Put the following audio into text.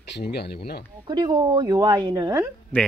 죽은 게 아니구나. 그리고 요 아이는 네.